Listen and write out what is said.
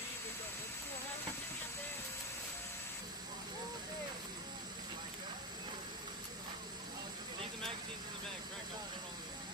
Leave the magazines in the bag, correct? Don't put it all in.